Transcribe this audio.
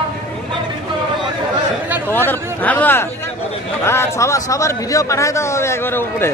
তোমাদের হ্যাঁ দাদা, হ্যাঁ সবার ভিডিও পাঠায় দেওয়া হবে একবারে উপরে।